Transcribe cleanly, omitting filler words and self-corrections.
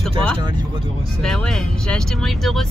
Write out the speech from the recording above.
T'as acheté un livre de recettes. Ben ouais, j'ai acheté mon livre de recettes.